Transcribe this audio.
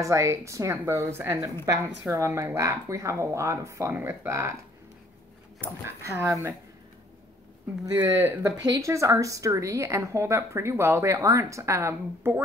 As I chant those and bounce her on my lap. We have a lot of fun with that. The pages are sturdy and hold up pretty well. They aren't